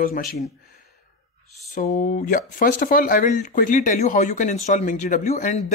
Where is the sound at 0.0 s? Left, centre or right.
Left.